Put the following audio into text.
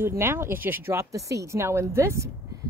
Now is just drop the seeds. Now in this